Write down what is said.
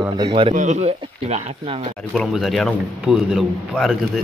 அந்த மாதிரி கறி குழம்பு சரியான உப்பு, இதில் உப்பாக இருக்குது.